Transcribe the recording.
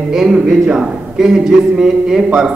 In which कि जिसमें ए।